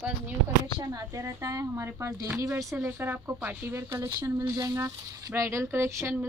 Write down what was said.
पास new collection आते रहता है। हमारे पास डेली वेयर से लेकर आपको party wear collection मिल जाएगा, ब्राइडल कलेक्शन मिल।